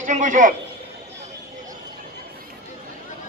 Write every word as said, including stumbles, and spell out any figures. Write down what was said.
Extinguisher.